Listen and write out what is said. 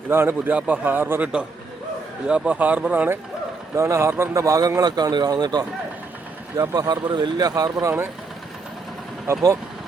ഇതാണ് പുതിയാപ്പ ഹാർബർ കേട്ടോ. പുതിയാപ്പ ഹാർബറാണ്. ഇതാണ് ഹാർബറിന്റെ ഭാഗങ്ങളൊക്കെയാണ് കാണുന്നത് കേട്ടോ. പുതിയാപ്പ ഹാർബർ വലിയ ഹാർബറാണ്. അപ്പോൾ